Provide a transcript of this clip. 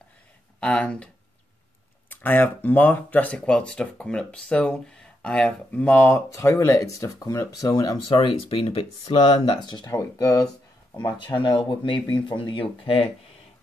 And I have more Jurassic World stuff coming up soon. I have more toy related stuff coming up soon. I'm sorry it's been a bit slow, and that's just how it goes on my channel with me being from the UK.